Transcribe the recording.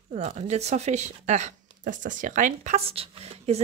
So, und jetzt hoffe ich, dass das hier reinpasst. Hier sind